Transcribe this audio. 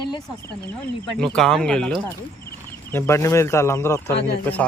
వెళ్ళేసి వస్తాను నేను. నీ బండి నువ్వు కామ్గా వెళ్ళు. నేను బండి మీద వెళ్తే వాళ్ళందరూ వస్తారని చెప్పేసి.